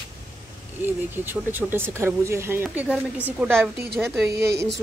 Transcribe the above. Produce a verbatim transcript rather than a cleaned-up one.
ये देखिए छोटे छोटे से खरबूजे हैं। आपके घर में किसी को डायबिटीज है तो ये इंसुलिन।